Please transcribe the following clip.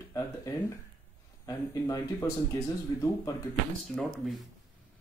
At the end, and in 90% cases we do percutaneous tenotomy.